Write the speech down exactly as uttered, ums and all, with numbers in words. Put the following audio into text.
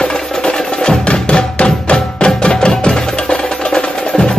(no speech)